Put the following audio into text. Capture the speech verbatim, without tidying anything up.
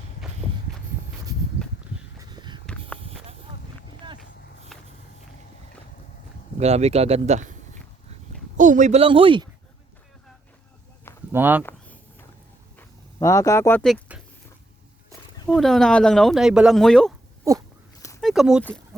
Grabe kaganda. Oh, may balanghoy. Mga mga ka-aquatic. Oh, na naalang na oh, ay balanghoy oh. Oh, ay kamuti.